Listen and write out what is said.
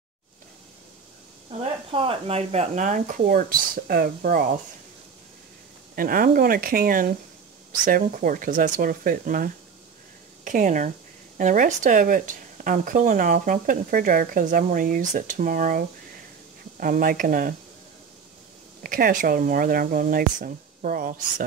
Now that pot made about 9 quarts of broth, and I'm going to can 7 quarts because that's what will fit in my canner. And the rest of it I'm cooling off, and I'm putting in the refrigerator because I'm going to use it tomorrow. I'm making a casserole tomorrow that I'm going to need some broth.